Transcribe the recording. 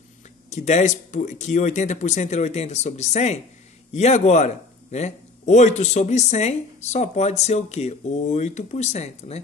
Que 80% era 80 sobre 100. E agora, né? 8 sobre 100 só pode ser o quê? 8%, né?